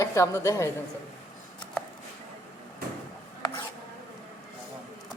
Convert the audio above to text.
একটা আপনার দেখাই দেন স্যার।